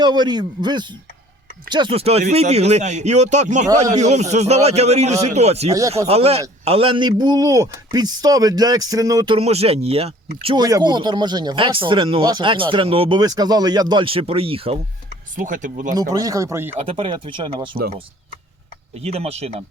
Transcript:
Аварії, ви, чесно сказати, Дивіться, об'ясняю. вибігли і отак махать бігом Правильно, все, правильно, создавати аварійну правильно. ситуацію. А як вас зупинять? Але не було підстави для екстреного торможення. Чого я Якого буду? торможення? Вашого, Екстреного, вашого чи нашого? екстреного, бо ви сказали, я далі проїхав. Слухайте, будь ласка. Ну, проїхав і проїхав. А тепер я відповідаю на ваш вопрос. Їде машина.